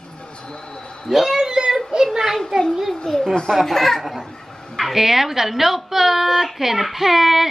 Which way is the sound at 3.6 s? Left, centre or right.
Centre.